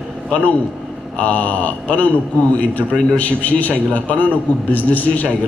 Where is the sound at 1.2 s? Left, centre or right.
Left.